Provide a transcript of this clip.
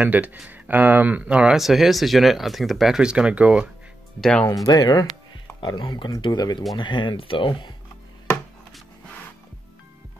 Alright, so here's the unit. I think the battery is gonna go down there. I don't know, I'm gonna do that with one hand though.